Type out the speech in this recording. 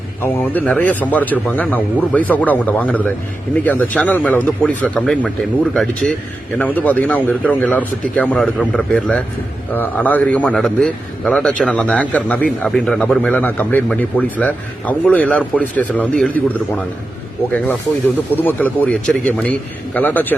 அவங்க வந்து நிறைய சம்பாரிச்சிருப்பாங்க. நான் ஒரு பைசா கூட அவங்கள்ட்ட வாங்கினதில்ல. இன்னைக்கு அந்த சேனல் மேலே வந்து போலீஸில் கம்ப்ளைண்ட் பண்ணிட்டேன். 100க்கு அடிச்சு என்னை வந்து பார்த்தீங்கன்னா அவங்க இருக்கிறவங்க எல்லாரும் சுற்றி கேமரா எடுக்கிறோம்ன்ற பேரில் அநாகரிகமாக நடந்து கலாட்டா சேனல் அந்த ஆங்கர் நவீன் அப்படின்ற நபர் மேலே நான் கம்ப்ளைண்ட் பண்ணி போலீஸில் அவங்களும் எல்லாரும் போலீஸ் ஸ்டேஷனில் வந்து எழுதி கொடுத்துட்டு போனாங்க. ஓகேங்களா? ஸோ இது வந்து பொதுமக்களுக்கு ஒரு எச்சரிக்கை மணி. கலாட்டா சேனல்.